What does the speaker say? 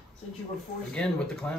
Since you were forced Again with the clam.